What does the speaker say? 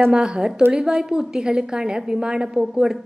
தொழில்வாய்ப்பு உத்திகளுக்கான விமான போக்குவரத்து.